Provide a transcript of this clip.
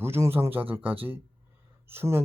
무증상자들까지 수면.